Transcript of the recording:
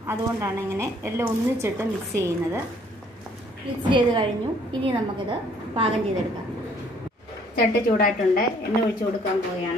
അതുകൊണ്ടാണ് ഇങ്ങനെ എല്ലാം ഒന്നിച്ചിട്ട് മിക്സ് ചെയ്യുന്നത്. മിക്സ് ചെയ്ത് കഴിഞ്ഞു. ഇനി നമുക്കിത് പാകം ചെയ്തെടുക്കാം. ചട്ടി ചൂടായിട്ടുണ്ട്. എണ്ണ ഒഴിച്ചു കൊടുക്കാൻ പോവുകയാണ്.